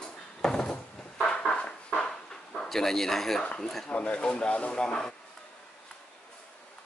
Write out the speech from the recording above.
Trường này nhìn hay hơn, đúng thật. Con này ôm đá lâu năm.